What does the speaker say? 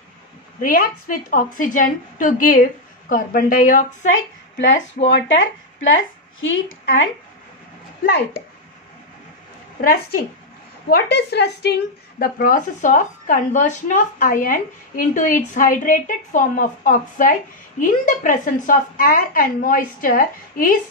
Reacts with oxygen to give carbon dioxide plus water plus heat and light. Rusting. What is rusting? The process of conversion of iron into its hydrated form of oxide in the presence of air and moisture is